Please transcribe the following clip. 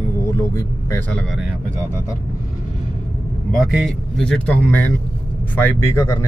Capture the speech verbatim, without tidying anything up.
वो लोग ही पैसा लगा रहे हैं यहाँ पे ज़्यादातर। बाकी विजिट तो हम main five B का करने।